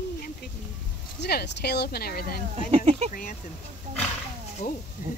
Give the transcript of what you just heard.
I'm pretty. He's got his tail up and everything. I know, he's prancing. Oh.